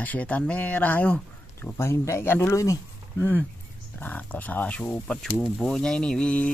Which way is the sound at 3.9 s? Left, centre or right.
Left.